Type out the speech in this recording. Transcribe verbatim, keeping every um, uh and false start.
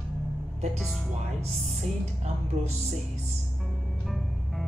That is why Saint Ambrose says,